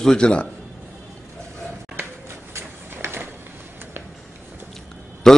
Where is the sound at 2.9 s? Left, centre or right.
Right.